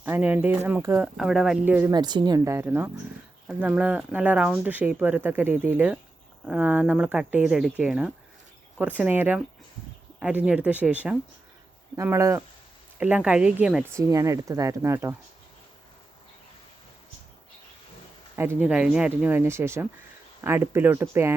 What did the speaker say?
അതിനുവേണ്ടി നമുക്ക് അവിടെ വലിയൊരു മരച്ചീനി ഉണ്ടായിരുന്നു. അത് നമ്മൾ നല്ല റൗണ്ട് ഷേപ്പ് വരത്തക്ക രീതിയിൽ നമ്മൾ കട്ട് ചെയ്തെടുക്കുകയാണ്. കുറച്ച് നേരം അരിഞ്ഞെടുത്ത ശേഷം നമ്മൾ എല്ലാം കഴുകിയ മരച്ചീനിയാണ് എടുത്തതായിരുന്നു കേട്ടോ. അരിഞ്ഞു കഴിഞ്ഞ ശേഷം അടുപ്പിലോട്ട് പാൻ.